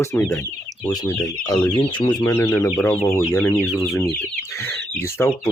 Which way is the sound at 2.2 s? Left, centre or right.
Left.